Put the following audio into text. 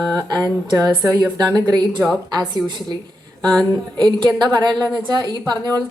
And sir, you have done a great job as usually. എനിക്ക് എന്താ പറയാനുള്ളതെന്ന് വെച്ചാൽ, ഈ പറഞ്ഞ പോലെ.